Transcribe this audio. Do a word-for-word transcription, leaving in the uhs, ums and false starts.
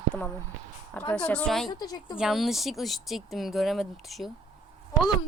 Tamam. Arkadaşlar, şu an Rövaşata çektim. Yanlışlıkla şut çektim, göremedim tuşu. Oğlum.